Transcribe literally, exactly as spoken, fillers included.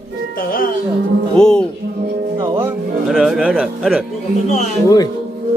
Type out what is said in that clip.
Ô. Được được được được. Ui.